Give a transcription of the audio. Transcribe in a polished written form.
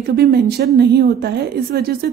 कभी मेंशन नहीं होता है, इस वजह से।